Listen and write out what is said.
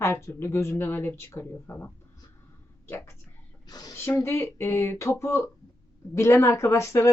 Her türlü gözünden alev çıkarıyor falan. Gel kızım. Şimdi topu bilen arkadaşlara.